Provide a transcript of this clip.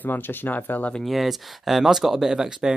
For Manchester United for 11 years. Has got a bit of experience.